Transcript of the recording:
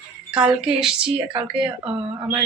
কালকে এসছি, কালকে আমার।